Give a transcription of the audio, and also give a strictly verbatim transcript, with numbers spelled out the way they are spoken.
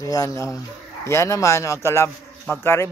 Yan, oh. Yan naman, magkalab, magkarib.